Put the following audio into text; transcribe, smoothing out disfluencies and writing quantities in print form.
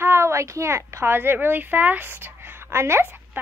How I can't pause it really fast on this.